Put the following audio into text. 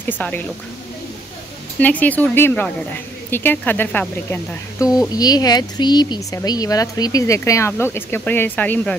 के सारे look. Next ये सूट भी एम्ब्रॉयडर्ड है, ठीक है, खदर फैब्रिक के अंदर। तो ये है 3 पीस है भाई, ये वाला 3 पीस देख रहे हैं आप लोग, इसके ऊपर ये सारी एम्ब्रॉयडरी।